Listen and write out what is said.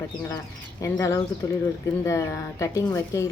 பார்த்தீங்களா எந்த அளவுக்கு துளிர் இருக்குது. இந்த கட்டிங் வைக்க.